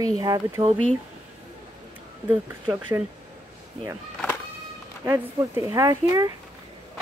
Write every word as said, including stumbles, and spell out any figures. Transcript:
We have a Toby, the construction. Yeah, that's what they had here.